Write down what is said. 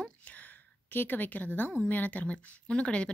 கேட்க வைக்கிறது தான் உண்மையான திறமை. ஒன்றும் கிடையாது.